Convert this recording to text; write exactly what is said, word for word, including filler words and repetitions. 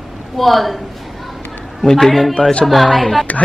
Wall. May ganyan tayo sa bahay.